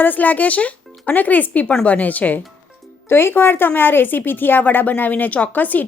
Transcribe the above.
સરસ લાગે છે અને ક્રિસ્પી પણ બને છે. તો એકવાર તમે આ રેસીપીથી આ વડા બનાવીને ચોક્કસથી.